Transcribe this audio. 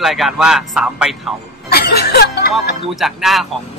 รายการว่าสามใบเถา เพราะว่าผมดูจากหน้าของ